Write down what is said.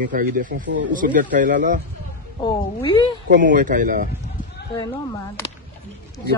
Gen kay Ri dè Fonfò. Ou sot gad kay la la? Oh wi. Kòman ou wè kay la? Trè nòmal.